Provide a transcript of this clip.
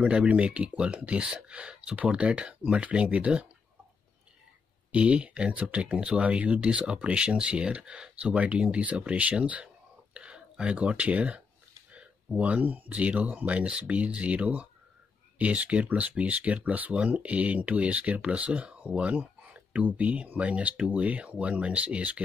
I will make equal this. So for that, multiplying with the a and subtracting. So I use these operations here. So by doing these operations, I got here 1 0 minus b 0 a square plus b square plus 1 a into a square plus 1 2b minus 2a 1 minus a square.